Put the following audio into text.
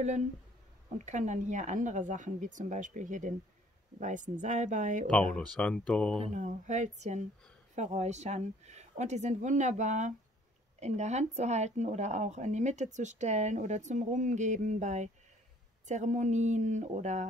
Und kann dann hier andere Sachen, wie zum Beispiel hier den weißen Salbei oder Palo Santo. Genau, Hölzchen verräuchern. Und die sind wunderbar in der Hand zu halten oder auch in die Mitte zu stellen oder zum Rumgeben bei Zeremonien oder.